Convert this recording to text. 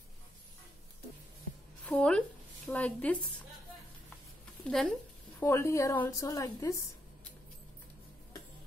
Fold like this, then fold here also like this.